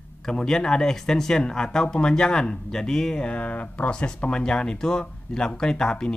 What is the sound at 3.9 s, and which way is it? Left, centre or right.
Speech, centre.